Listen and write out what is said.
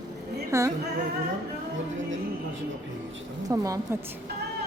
Ha? Sen buraya dolan, merdivenlerin karşı kapıya geç, tamam mı? Tamam hadi.